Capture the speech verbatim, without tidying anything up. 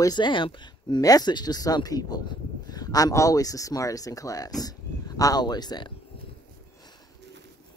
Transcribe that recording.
Always am. Message to some people. I'm always the smartest in class. I always am.